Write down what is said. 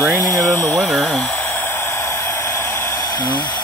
Draining it in the winter, and you know.